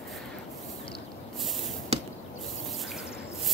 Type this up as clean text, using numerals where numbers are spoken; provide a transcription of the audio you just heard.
(no speech)